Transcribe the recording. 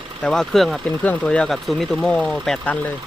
แต่ว่าเครื่องเป็นเครื่องตัวเดียวกับซูมิโตโม่8 ตันเลย